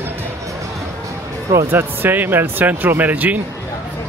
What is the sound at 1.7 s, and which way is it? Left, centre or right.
Speech, right.